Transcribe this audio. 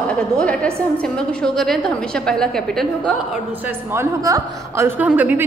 अगर दो लेटर से हम सिंबल को शो कर रहे हैं तो हमेशा पहला कैपिटल होगा और दूसरा स्मॉल होगा और उसको हम कभी भी।